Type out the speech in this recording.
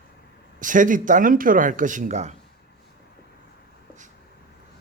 세디 따는 표로 할 것인가?